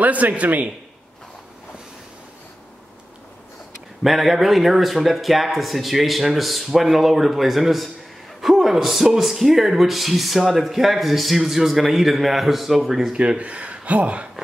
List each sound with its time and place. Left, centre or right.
0.0 s a man's voice: right
4.0 s speech: centre
13.2 s speech: right